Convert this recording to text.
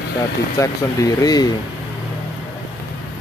Bisa dicek sendiri.